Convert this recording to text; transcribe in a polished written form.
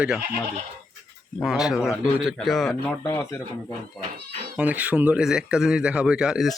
এটা। মাদি। মাশাআল্লাহ, কবুতরটা নটটাও আছে এরকমই গরম করা। অনেক সুন্দর। এই যে একটা জিনিস দেখাবো, এটা এই যে।